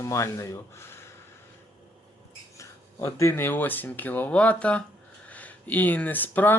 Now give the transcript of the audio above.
Максимальною 1,8 кВт і несправність.